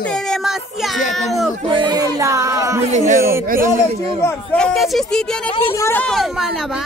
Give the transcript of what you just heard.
Demasiado, Cuela. Muy ligero, es muy ligero. Es que Chisti tiene equilibrio con malabar.